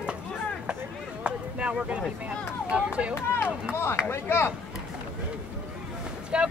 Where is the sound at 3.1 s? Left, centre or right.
Left.